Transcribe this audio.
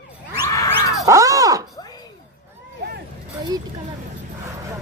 ఆ!